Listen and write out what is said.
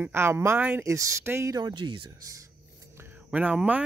Our mind is stayed on Jesus. When our mind